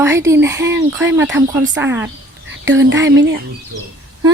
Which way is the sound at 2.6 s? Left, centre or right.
Right.